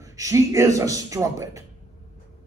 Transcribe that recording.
She is a strumpet.